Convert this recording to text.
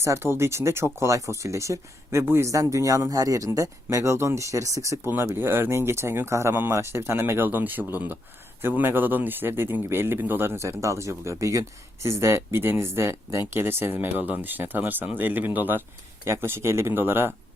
Sert olduğu için de çok kolay fosilleşir ve bu yüzden dünyanın her yerinde megalodon dişleri sık sık bulunabiliyor. Örneğin geçen gün Kahramanmaraş'ta bir tane megalodon dişi bulundu. Ve bu megalodon dişleri dediğim gibi 50 bin doların üzerinde alıcı buluyor. Bir gün siz de bir denizde denk gelirseniz megalodon dişine tanırsanız 50 bin dolar, yaklaşık 50 bin dolara.